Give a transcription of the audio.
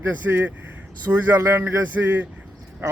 গেছি, সুইজারল্যান্ড গেছি।